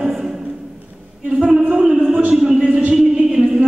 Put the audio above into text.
Информационным источником для изучения деятельности.